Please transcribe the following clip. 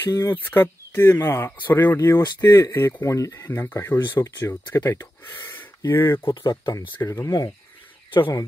品を使って、まあ、それを利用して、ここになんか表示装置をつけたいということだったんですけれども、じゃあその